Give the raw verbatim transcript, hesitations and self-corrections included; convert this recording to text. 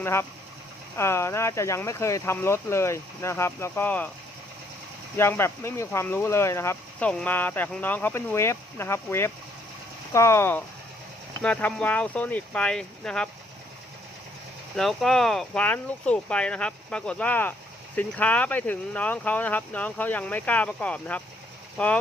นะครับ เอ่อน่าจะยังไม่เคยทำรถเลยนะครับ แล้วก็ ยังแบบไม่มีความรู้เลยนะครับ ส่งมาแต่ของน้องเขาเป็นเวฟนะครับเวฟ ก็ มาทำวาล์วโซนิกไปนะครับ แล้วก็คว้านลูกสูบไปนะครับ ปรากฏว่าสินค้าไปถึงน้องเขานะครับ น้องเขายังไม่กล้าประกอบนะครับ เพราะ